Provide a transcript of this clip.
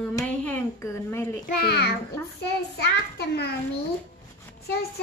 ไม่แห้งเกินไม่เละเกิน Wow, it's so soft, Mommy. So.